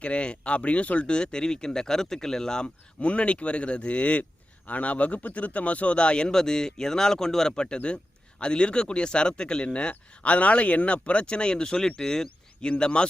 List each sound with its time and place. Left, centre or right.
0.0 s speech: left
3.0 s speech: left